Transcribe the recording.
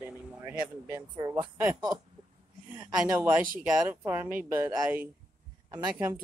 anymore. I haven't been for a while. I know why she got it for me, but I'm not comfortable.